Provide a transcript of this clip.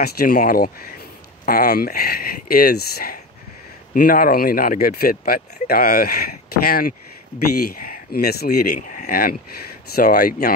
Model is not only not a good fit, but can be misleading. And so I,